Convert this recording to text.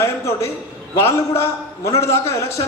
భయంతో వాళ్ళు కూడా మొన్నటిదాకా ఎలక్షన్.